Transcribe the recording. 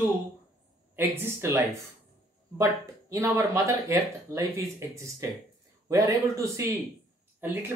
To exist life. But in our Mother Earth, life is existed. We are able to see a little.